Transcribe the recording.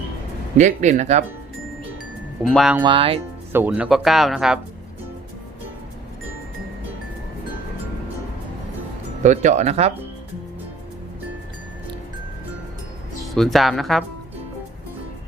เลขเด่นนะครับ ผมวางไว้0แล้วก็9นะครับ ตัวเจาะนะครับ 03 นะครับ